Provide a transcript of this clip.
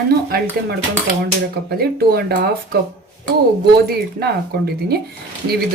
ನಾನು ಅಳತೆ ಮಾಡ್ಕೊಂಡು ತೊಗೊಂಡಿರೋ ಕಪ್ಪಲ್ಲಿ 2.5 ಕಪ್ಪು ಗೋಧಿ ಹಿಟ್ಟನ್ನ ಹಾಕ್ಕೊಂಡಿದ್ದೀನಿ. ನೀವು.